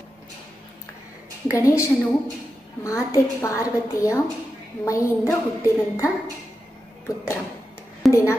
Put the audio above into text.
ಗಣೇಶನು ಮಾತೆ ಪಾರ್ವತಿಯ ಮೈಯಿಂದ ಹುಟ್ಟಿದಂಥ ಪುತ್ರ. ಒಂದಿನ.